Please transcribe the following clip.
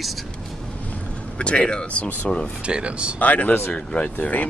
Potatoes. Some sort of potatoes. Idaho. Lizard right there.